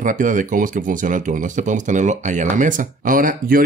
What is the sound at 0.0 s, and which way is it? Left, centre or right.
Speech, right.